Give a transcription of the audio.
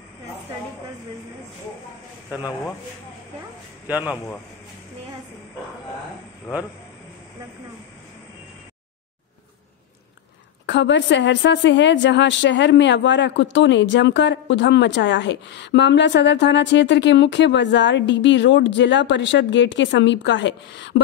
Study plus business. क्या नाम हुआ? क्या? क्या नाम हुआ? नेहा सिंह। घर? लखनऊ। खबर सहरसा से है, जहां शहर में आवारा कुत्तों ने जमकर उधम मचाया है। मामला सदर थाना क्षेत्र के मुख्य बाजार डीबी रोड जिला परिषद गेट के समीप का है।